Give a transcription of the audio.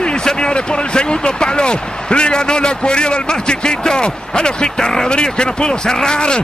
Sí, señores, por el segundo palo. Le ganó la cueriada al más chiquito, a Lojita Rodríguez, que no pudo cerrar.